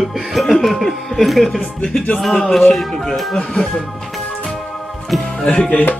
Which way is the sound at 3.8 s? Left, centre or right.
Centre.